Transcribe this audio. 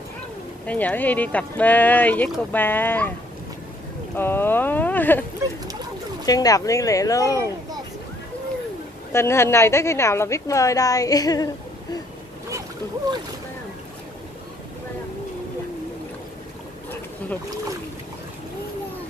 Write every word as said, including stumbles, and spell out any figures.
Đây nhỏ Thi đi tập bơi với cô ba. Ủa, chân đạp liên lệ luôn. Tình hình này tới khi nào là biết bơi đây?